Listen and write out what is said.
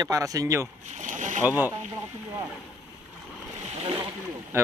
Para sa inyo. Opo. Ay,